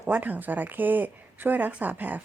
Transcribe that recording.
ว่านหางจระเข้ช่วยรักษาแผล